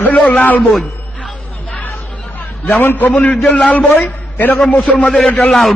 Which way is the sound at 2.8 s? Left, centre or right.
Left.